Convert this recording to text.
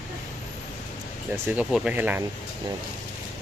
เดี๋ยวซื้อข้าวโพดไปให้ร้านนะครับ